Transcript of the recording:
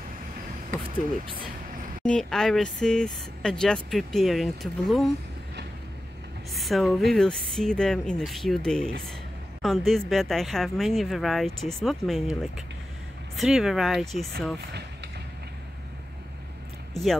of tulips. Many irises are just preparing to bloom, so we will see them in a few days. On this bed I have many varieties, not many, like 3 varieties of yellow.